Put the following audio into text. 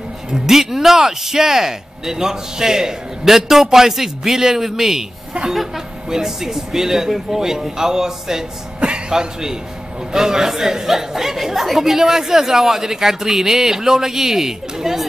Did not share. Did not share the 2.6 billion with me. 2.6 billion with our states country. Oh, state. Kau bila masa Sarawak jadi country ni? Belum lagi.